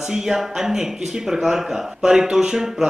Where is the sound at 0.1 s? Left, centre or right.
Centre.